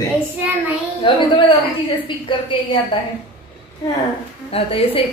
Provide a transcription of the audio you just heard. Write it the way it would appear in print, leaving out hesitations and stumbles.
ऐसे नहीं। अभी तो मैं सारी चीजें स्पीक करके ही आता है। हाँ। हाँ, तो ऐसे।